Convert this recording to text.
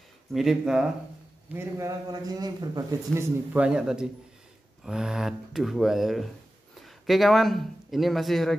Mirip toh? Mirip karena koleksi ini berbagai jenis ini banyak tadi. Waduh, waduh. Oke kawan, ini masih.